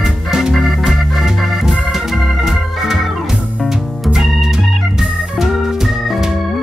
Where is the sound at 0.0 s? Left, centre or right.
Centre.